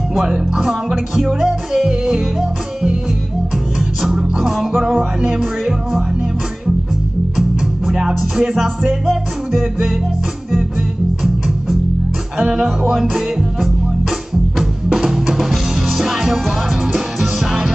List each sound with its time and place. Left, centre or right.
0.3 s music: centre
4.0 s music: centre
5.3 s speech: centre
7.3 s music: centre
12.4 s music: right
15.0 s music: centre